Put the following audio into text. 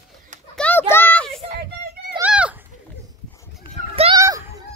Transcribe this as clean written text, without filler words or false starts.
Go, guys! Go! Go!